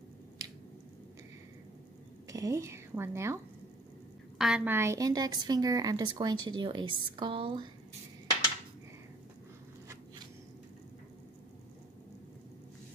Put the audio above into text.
Okay, one nail. On my index finger, I'm just going to do a skull.